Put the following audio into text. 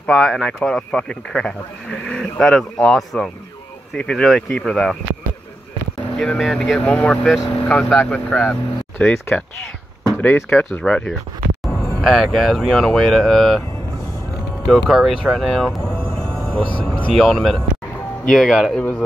Spot and I caught a fucking crab. That is awesome. See if he's really a keeper though. Give a man to get one more fish, comes back with crab. Today's catch. Today's catch is right here. Alright guys, we on our way to go-kart race right now. We'll see y'all in a minute. Yeah, I got it. It was.